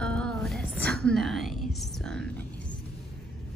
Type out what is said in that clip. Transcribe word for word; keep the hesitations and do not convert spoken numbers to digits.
Oh, that's so nice. So nice.